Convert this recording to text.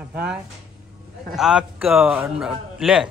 આ લે.